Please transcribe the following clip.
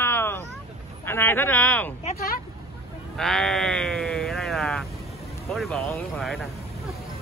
Anh hai thích không? Dạ thích. Đây là phố đi bộ Nguyễn Huệ nè.